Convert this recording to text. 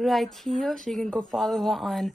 Right here, so you can go follow her on.